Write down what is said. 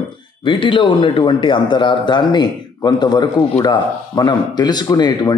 వీటిలో ఉన్నటువంటి అంతరార్థాన్ని కొంతవరకు కూడా మనం తెలుసుకునేటువంటి.